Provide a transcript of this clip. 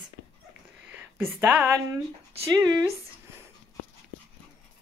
Bis dann. Tschüss.